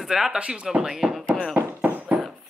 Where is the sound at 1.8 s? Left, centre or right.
Right.